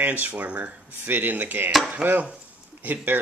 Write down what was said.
Transformer fit in the can. Well, it barely.